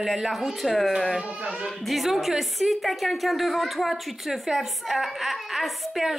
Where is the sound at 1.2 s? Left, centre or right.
Right.